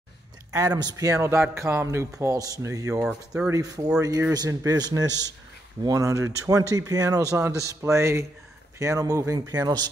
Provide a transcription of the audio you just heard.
adamspiano.com, New Paltz, New York. 34 years in business, 120 pianos on display, piano moving, piano